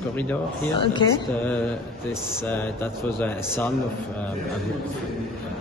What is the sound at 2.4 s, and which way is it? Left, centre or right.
Speech, centre.